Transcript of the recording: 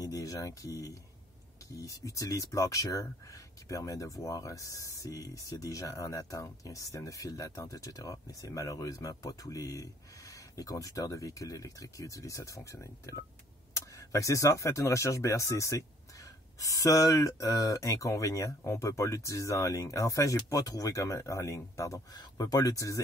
Des gens qui utilisent PlugShare, qui permet de voir s'il y a des gens en attente, il y a un système de file d'attente, etc. Mais c'est malheureusement pas tous les conducteurs de véhicules électriques qui utilisent cette fonctionnalité-là. Fait que c'est ça, faites une recherche BRCC. Seul inconvénient, on peut pas l'utiliser en ligne. Enfin, j'ai pas trouvé comme en ligne, pardon. On peut pas l'utiliser.